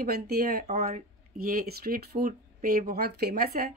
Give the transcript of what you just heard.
बनती है और ये स्ट्रीट फूड पे बहुत फेमस है।